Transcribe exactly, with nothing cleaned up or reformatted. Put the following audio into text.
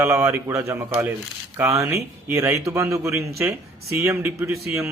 వారికి కూడా జమ కాలేదు. కానీ ఈ రైతు బంధు గురించే CM, deputy CM.